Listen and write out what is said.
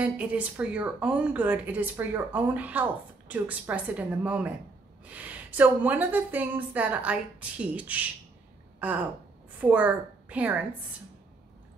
It is for your own good. It is for your own health to express it in the moment. So one of the things that I teach for parents